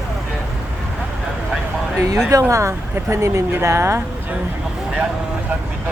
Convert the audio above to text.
우리 유병하 대표님입니다.